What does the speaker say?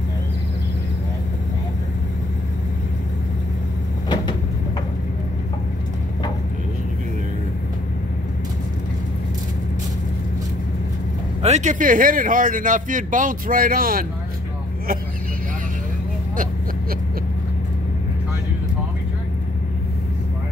I think if you hit it hard enough, you'd bounce right on. Try to do the Tommy trick.